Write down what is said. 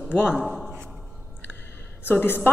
1. So despite